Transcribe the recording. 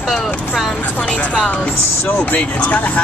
Boat from 2012. It's so big. It's got to have.